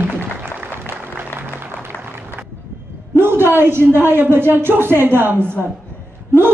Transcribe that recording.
Nurdağ için daha yapacak çok sevdamız var.